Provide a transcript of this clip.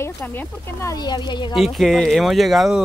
Ellos también, porque nadie había llegado. Y que hemos llegado.